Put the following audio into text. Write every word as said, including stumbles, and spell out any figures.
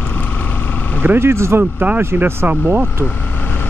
A grande desvantagem dessa moto